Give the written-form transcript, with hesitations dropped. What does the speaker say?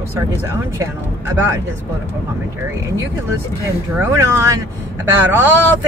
Start his own channel about his political commentary, and you can listen to him drone on about all